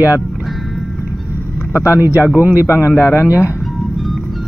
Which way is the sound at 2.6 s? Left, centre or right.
Left.